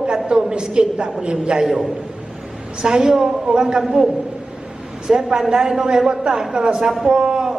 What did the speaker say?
Kata miskin tak boleh berjaya. Saya orang kampung. Saya pandai noreh gotah kalau siapa.